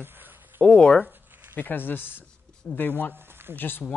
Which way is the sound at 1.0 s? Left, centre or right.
Right.